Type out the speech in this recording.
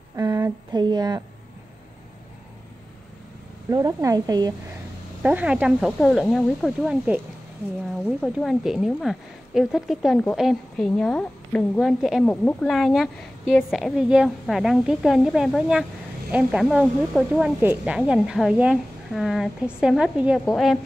Lô đất này thì tới 200 thổ cư lận nha quý cô chú anh chị. Thì quý cô chú anh chị nếu mà yêu thích cái kênh của em thì nhớ đừng quên cho em một nút like nha, chia sẻ video và đăng ký kênh giúp em với nha. Em cảm ơn quý cô chú anh chị đã dành thời gian xem hết video của em.